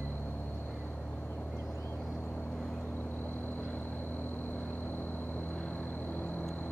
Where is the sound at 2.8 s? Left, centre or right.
Left.